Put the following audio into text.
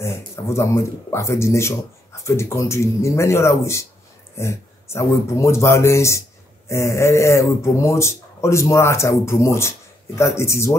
Supposed to affect the nation, affect the country in many other ways. So we promote violence, we promote all these moral acts that we promote. It is what.